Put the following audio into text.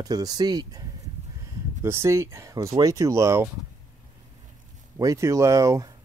To the seat. The seat was way too low. Way too low.